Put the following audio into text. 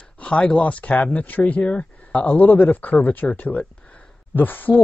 High gloss cabinetry here, a little bit of curvature to it. The floor.